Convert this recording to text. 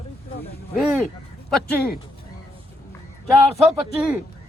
20, 25, 425.